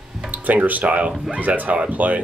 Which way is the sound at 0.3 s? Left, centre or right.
Right.